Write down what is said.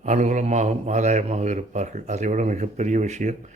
அனுகூலமாகவும் ஆதாயமாக இருப்பார்கள். அதைவிட மிகப்பெரிய விஷயம்.